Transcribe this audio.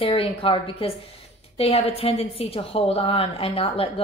Cancerian card because they have a tendency to hold on and not let go.